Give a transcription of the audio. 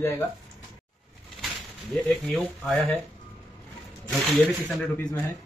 जाएगा। ये एक न्यू आया है जो कि ये भी 600 रुपीज़ में है।